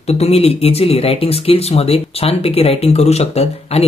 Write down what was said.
तर तुम्ही easily writing स्किल्समध्ये छानपैकी रायटिंग करू शकतात आणि.